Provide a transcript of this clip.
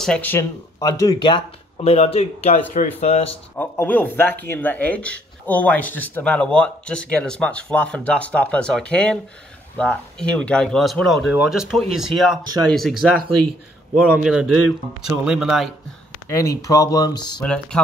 Section, I do gap. I mean, I do go through first. I will vacuum the edge. Always, just no matter what, just to get as much fluff and dust up as I can. But here we go, guys. What I'll do, I'll just put yous here, show you exactly what I'm going to do to eliminate any problems when it comes.